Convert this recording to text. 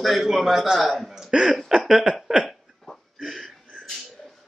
Pay for my side.